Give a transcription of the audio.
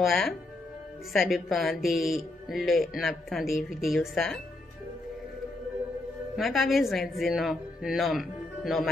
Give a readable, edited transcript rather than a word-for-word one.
Sa depan de lè n ap tande videyo sa. Mwen pa bezwen di nou non m.